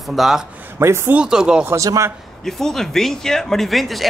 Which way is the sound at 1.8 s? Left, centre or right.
Right.